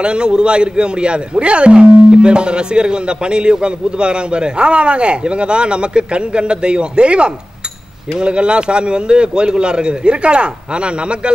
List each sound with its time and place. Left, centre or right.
0.0 s speech: right